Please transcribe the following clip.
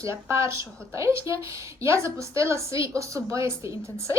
Для першого тижня я запустила свій особистий інтенсив.